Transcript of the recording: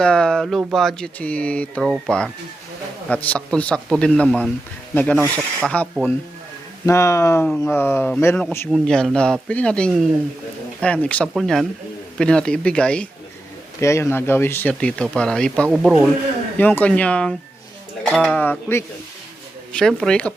Low budget si tropa at saktong-sakto din naman, nag-announce ako kahapon ng meron akong sigunyal na pwede nating, ayan, example niyan, pwede natin ibigay. Kaya yun, nagawin si sir dito para ipa-overhaul yung kanyang click. Siyempre, kapag